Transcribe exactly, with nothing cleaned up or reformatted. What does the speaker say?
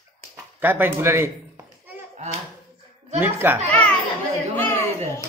काय पाहिजे तुला रे? मीठ का?